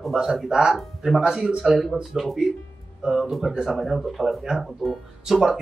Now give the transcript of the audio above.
Pembahasan kita. Terima kasih sekali lagi buat Sidokopi untuk kerjasamanya, untuk collabnya, untuk support.